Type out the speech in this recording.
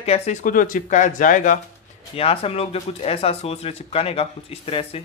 कैसे इसको जो चिपकाया जाएगा। यहाँ से हम लोग जो कुछ ऐसा सोच रहे चिपकाने का, कुछ इस तरह से।